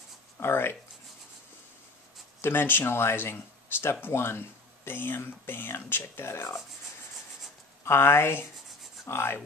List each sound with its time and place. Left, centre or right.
0.4 s speech: left
2.4 s speech: left
7.8 s speech: left